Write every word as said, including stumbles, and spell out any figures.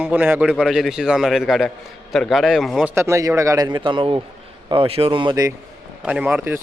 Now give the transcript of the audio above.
संपूर्ण ह्या गुढीपाडव्याच्या दिवशी जाणार आहेत गाड्या. तर गाड्या मोजतात नाही एवढ्या गाड्या आहेत मित्रांनो शोरूममध्ये. आणि मारुती.